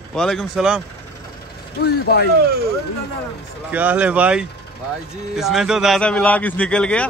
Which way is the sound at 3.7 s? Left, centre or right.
Centre.